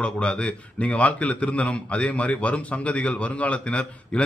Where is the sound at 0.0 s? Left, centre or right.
Left.